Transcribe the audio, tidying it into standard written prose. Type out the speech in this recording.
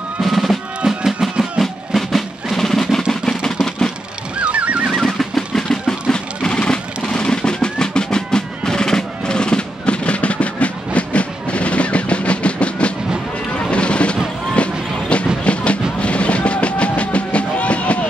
(no speech)